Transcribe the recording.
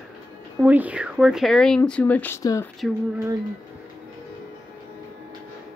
We're carrying too much stuff to run.